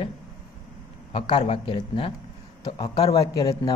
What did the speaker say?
હકાર વાક્ય રચના. તો હકાર વાક્ય રચના.